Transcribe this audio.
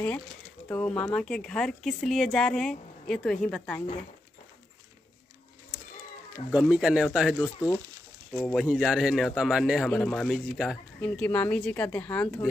हैं तो मामा के घर किस लिए जा रहे हैं ये तो यही बताएंगे। गम्मी का न्योता है दोस्तों, तो वहीं जा रहे हैं न्योता मारने। हमारा मामी जी का, इनकी मामी जी का देहांत हो।